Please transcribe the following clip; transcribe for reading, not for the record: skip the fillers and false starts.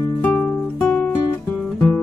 (no speech)